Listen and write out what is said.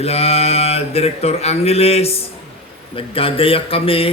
Sila Director Angeles, naggagayak kami.